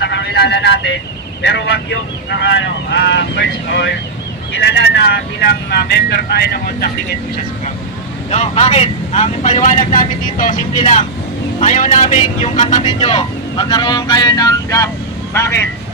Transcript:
Nakakilala natin, pero wag yung merch or kilala na bilang member tayo ng Honda Click Enthusiast Club. No, bakit? Ang paliwanag namin dito, simple lang. Ayaw namin yung katabi nyo, magkaroon kayo ng gap. Bakit?